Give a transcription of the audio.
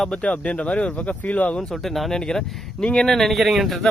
ஆபத்து அப்படின்ற மாதிரி ஒரு பக்கம் ஃபீல் ஆகும்னு சொல்லிட்டு நான் நினைக்கிறேன். நீங்க என்ன நினைக்கிறீங்கன்றத.